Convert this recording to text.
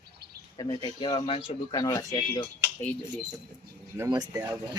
તમે કઈ કહેવા માંગશો દુકાનવાળા શેઠ? લો, કહી દો બે શબ્દ. નમસ્તે, આભાર.